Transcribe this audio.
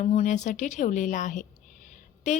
होण्यासाठी ठेवलेला आहे. तेल.